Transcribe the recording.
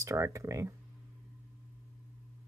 Hysterectomy.